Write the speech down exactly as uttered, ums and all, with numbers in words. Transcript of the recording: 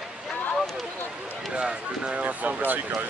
Ja, toen uh, was het zo duidelijk.